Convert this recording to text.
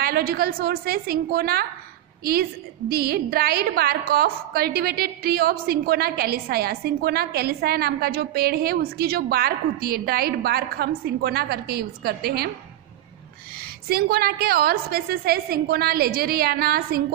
Biological source है cinchona is the dried bark of cultivated tree of Cinchona calisaya. Cinchona calisaya नाम का जो पेड़ है उसकी जो बार्क होती है, ड्राइड बार्क हम सिंकोना करके यूज़ करते हैं। सिंकोना के और स्पेसिस है सिंकोना लेजेरियाना,